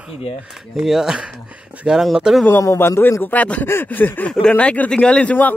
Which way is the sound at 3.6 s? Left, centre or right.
Left.